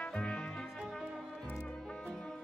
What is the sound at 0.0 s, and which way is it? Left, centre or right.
Music, centre.